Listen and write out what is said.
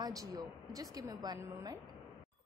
Ajio. Just give me one moment.